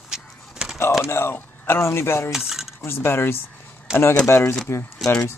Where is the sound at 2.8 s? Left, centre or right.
Left.